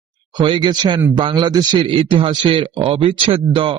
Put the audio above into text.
হয়ে গেছেন বাংলাদেশের ইতিহাসের অবিচ্ছেদ্য।